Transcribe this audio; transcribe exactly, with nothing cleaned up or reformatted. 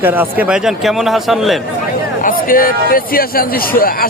আজকে ভাইজান কেমন হাঁস আনলেন? আজকে পেঁচি আসে আনছি।